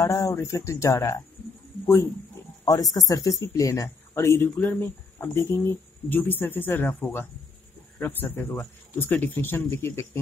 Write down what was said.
रहा है और रिफ्लेक्टेड जा रहा है कोई, और इसका सरफेस भी प्लेन है। और इरेगुलर में अब देखेंगे जो भी सरफेस है रफ होगा, रफ सरफेस होगा। तो उसका डिफिनेशन देखिए, देखते हैं।